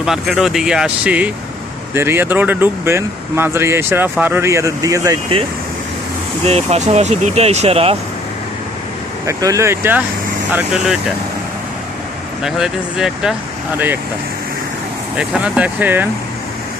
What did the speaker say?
মার্কেটের ওদিকে আসছি, যে রিয়াদ রোডে ঢুকবেন, মাঝরি ইশারা ফারো রিয়াদের দিকে যাইতে, যে পাশাপাশি দুইটা ইশারা, একটা হইলো এটা আর একটা হইলো এটা। দেখা যাইতেছে যে একটা আর এই একটা। এখানে দেখেন।